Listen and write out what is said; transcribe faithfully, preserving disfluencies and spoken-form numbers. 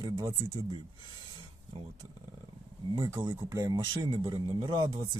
двадцять один. От. е, Ми коли купляємо машини, беремо номера.